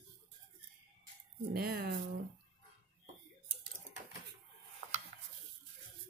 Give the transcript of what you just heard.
Now.